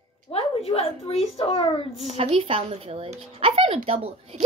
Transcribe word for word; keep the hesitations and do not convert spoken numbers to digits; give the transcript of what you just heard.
Why would you have three swords? Have you found the village? I found a double.